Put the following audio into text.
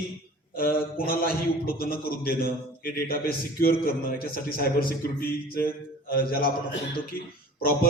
कुणालाही उपलब्ध न करून देणं, हे डेटाबेस सिक्युअर करणं, याच्यासाठी सायबर सिक्युरिटीचं ज्याला आपण म्हणतो की प्रॉपर.